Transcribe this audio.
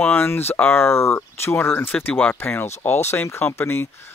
Ones are 250 watt panels, all same company.